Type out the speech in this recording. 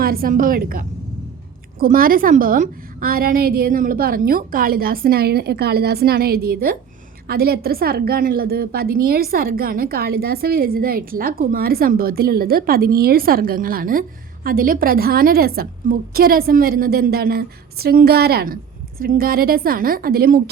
കുമാരസംഭവം എടുക്കാം. കുമാരസംഭവം ആരാണ് എഴുതിയത് നമ്മൾ പറഞ്ഞു, കാളിദാസനാണ് എഴുതിയത്. അതിലെത്ര സർഗമാണുള്ളത്? 17 സർഗമാണ് കാളിദാസ വിരചിതമായിട്ടുള്ള കുമാരസംഭവത്തിലുള്ളത്. 17 സർഗങ്ങളാണ്. അതിൽ പ്രധാന രസം, മുഖ്യരസം വരുന്നത് എന്താണ്? ശൃംഗാരാണ്. ശൃംഗാരരസമാണ് അതിൽ മുഖ്യ.